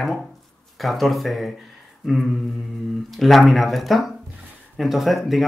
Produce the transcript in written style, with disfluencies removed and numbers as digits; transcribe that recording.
14 láminas de estas. Entonces, digamos